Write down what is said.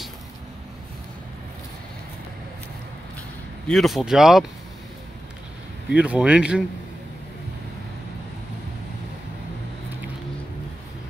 Beautiful job. Beautiful engine.